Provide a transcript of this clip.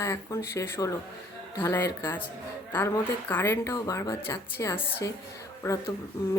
এখন শেষ হলো ঢালাইয়ের কাজ। তার মধ্যে কারেন্টটাও বারবার যাচ্ছে আসছে। ওরা তো।